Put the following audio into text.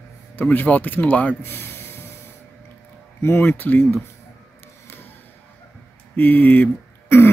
Estamos de volta aqui no lago. Muito lindo. E